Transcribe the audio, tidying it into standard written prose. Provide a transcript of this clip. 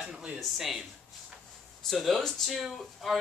Definitely the same. So those two are